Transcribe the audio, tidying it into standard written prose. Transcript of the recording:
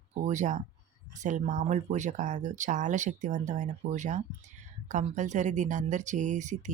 పూజ అసలు మామూలు పూజ కాదు, చాలా శక్తివంతమైన పూజ. కంపల్సరీ దీన్ని అందరు చేసి.